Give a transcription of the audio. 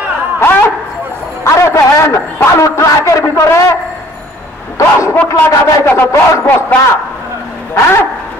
হ্যাঁ, আরে দেখেন বালু ট্রাকের ভিতরে 10 ফুট লাগা যাইতেছে, 10 বস্তা। হ্যাঁ।